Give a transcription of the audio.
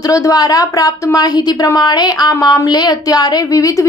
સૂત્રો દ્વારા પ્રાપ્ત માહિતી પ્રમાણે આ મામલે અત્યારે વિવિધ